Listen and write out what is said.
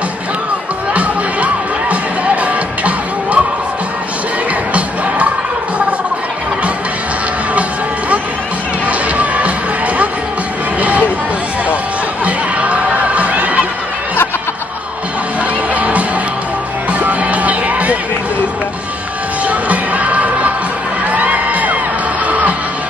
He's at his best.